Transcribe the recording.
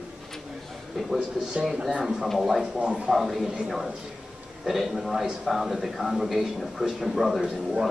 It was to save them from a lifelong poverty and ignorance that Edmund Rice founded the Congregation of Christian Brothers in Waterford.